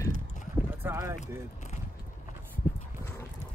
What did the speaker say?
That's how I did.